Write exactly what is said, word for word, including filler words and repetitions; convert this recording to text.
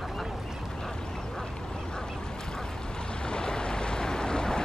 (no speech)